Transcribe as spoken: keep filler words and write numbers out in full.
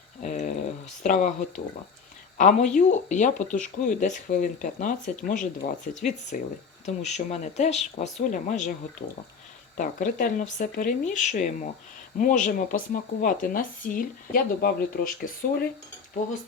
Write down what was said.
Е, страва готова. А мою я потушкую десь хвилин п'ятнадцять, може двадцять від сили, тому що в мене теж квасоля майже готова. Так, ретельно все перемішуємо. Можемо посмакувати на сіль. Я добавлю трошки солі по.